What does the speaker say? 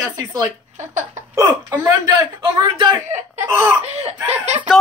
Jesse's like, oh, I'm running die, I'm running die. Oh!